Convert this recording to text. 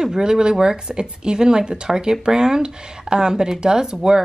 It really, really works. It's even like the Target brand, but it does work.